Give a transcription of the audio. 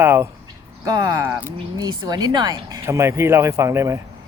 ล่า ก็มีสวนนิดหน่อย ทำไมพี่เล่าให้ฟังได้ไหม?